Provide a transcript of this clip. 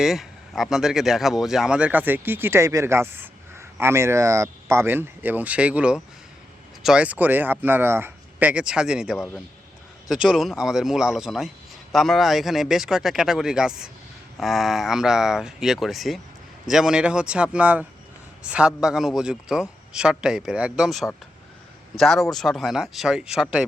আপনাদেরকে দেখাবো যে আমাদের কাছে কি কি টাইপের গাছ আমের পাবেন এবং সেইগুলো চয়েস করে আপনারা প্যাকেজ সাজিয়ে নিতে পারবেন। তো চলুন আমাদের মূল আলোচনায়। তো আমরা এখানে বেশ কয়েকটা ক্যাটাগরি গাছ আমরা ইয়ে করেছি। যেমন এটা হচ্ছে আপনার ছাদ বাগান উপযুক্ত শর্ট টাইপের, একদম শর্ট, যার ওপর শর্ট হয় না, শর্ট টাইপ।